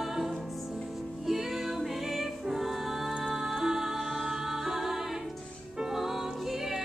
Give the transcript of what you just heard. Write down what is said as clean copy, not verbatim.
You may find home here.